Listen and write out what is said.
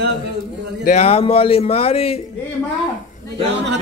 Dejamos a Lismari.